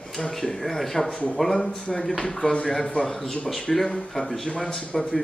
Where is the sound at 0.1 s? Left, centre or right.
Centre.